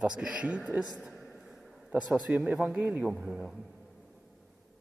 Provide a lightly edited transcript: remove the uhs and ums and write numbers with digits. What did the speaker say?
Was geschieht, ist das, was wir im Evangelium hören.